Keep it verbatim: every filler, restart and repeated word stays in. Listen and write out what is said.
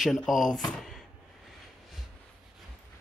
Of.